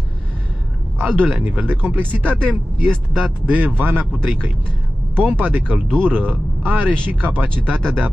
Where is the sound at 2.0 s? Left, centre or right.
Right.